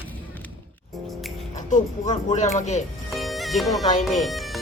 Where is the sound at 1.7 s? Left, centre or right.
Left.